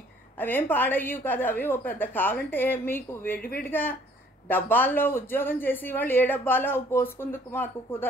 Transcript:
అవేం పాడయ్యవి కాదు. అవి ఓ పెద్ద కావాలంటే మీకు విడివిడిగా డబ్బాల్లో ఉద్యోగం చేసే వాళ్ళు ఏ డబ్బాలో అవి పోసుకుందుకు మాకు కుదరదు.